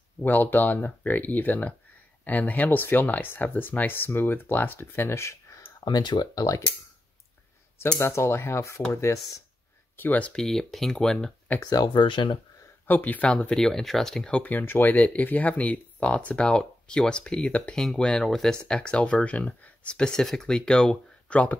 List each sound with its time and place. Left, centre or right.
0.2 s speech: left
6.1 s speech: left
8.0 s speech: left
9.9 s speech: left
10.3 s speech: centre
12.8 s speech: left; by 14.4 s centre
14.4 s speech: left; by 17.5 s centre
17.5 s speech: left
17.7 s speech: centre